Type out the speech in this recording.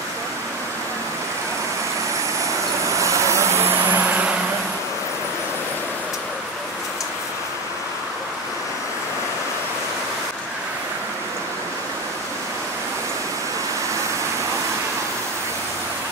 (no speech)